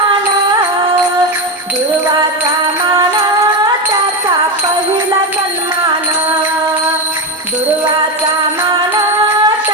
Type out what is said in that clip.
दुर्वाचा मान त्याचा पहिला सन्मान, दुर्वाचा मान.